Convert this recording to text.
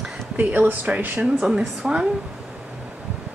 The illustrations on this one.